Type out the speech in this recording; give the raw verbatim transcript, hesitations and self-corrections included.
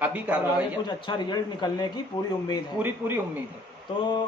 अभी कार्रवाई कुछ अच्छा रिजल्ट निकलने की पूरी उम्मीद है, पूरी पूरी उम्मीद है। तो।